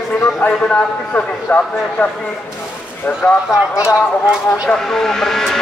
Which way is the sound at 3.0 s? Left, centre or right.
Left.